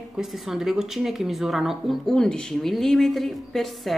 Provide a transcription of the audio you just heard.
Queste sono delle goccine che misurano 11 mm per 6.